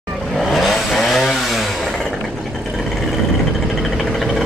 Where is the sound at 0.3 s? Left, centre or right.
Centre.